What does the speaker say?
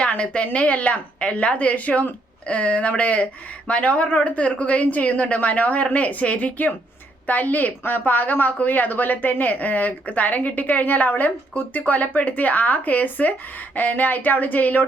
തന്നെയെല്ലാം എല്ലാ ദേഷ്യവും നമ്മുടെ മനോഹറിനോട് തീർക്കുകയും ചെയ്യുന്നുണ്ട്. മനോഹറിനെ ശരിക്കും തല്ലി പാകമാക്കുകയും അതുപോലെ തന്നെ തരം കിട്ടിക്കഴിഞ്ഞാൽ അവളെ കുത്തി കൊലപ്പെടുത്തി ആ കേസ് ആയിട്ട് അവൾ ജയിലോട്ട്.